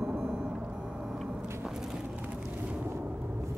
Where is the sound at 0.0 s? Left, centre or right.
Centre.